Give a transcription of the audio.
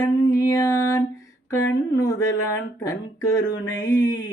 யான் கண்ணுதலான் தன் கருணை.